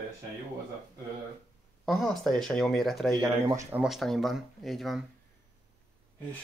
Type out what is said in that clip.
Teljesen jó az a... Aha, az teljesen jó méretre, igen, ami a mostanin van, így van. És